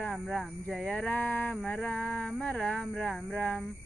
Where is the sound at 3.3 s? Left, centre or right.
Left.